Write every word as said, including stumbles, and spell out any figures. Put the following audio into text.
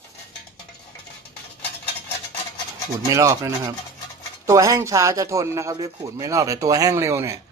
ขูดไม่ลอกแล้วนะครับ ตัวแห้งช้าจะทนนะครับเล็บขูดไม่ลอกแต่ตัวแห้งเร็วเนี่ย